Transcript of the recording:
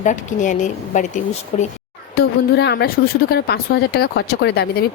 Product কিনে আনি, বাড়িতে ইউজ করি। তো বন্ধুরা, আমরা শুধু শুধু কেন 500-1000 টাকা খরচা করে দামি দামি।